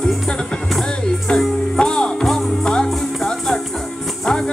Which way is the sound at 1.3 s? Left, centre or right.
Centre.